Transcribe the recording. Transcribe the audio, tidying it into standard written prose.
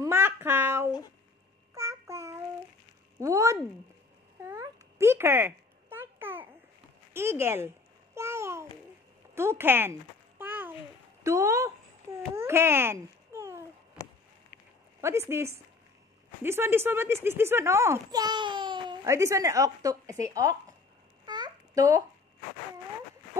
Macaw. Wood. Pecker. Eagle. Toucan. Toucan. What is this? This one, what is this? This one, oh. Oh, this one, ok, to, say ok. To.